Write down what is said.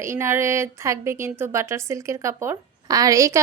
ইনারে থাকবে কিন্তু বাটার সিল্কের কাপড়। আর এই